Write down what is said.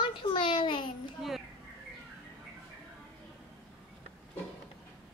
Watermelon. Yeah.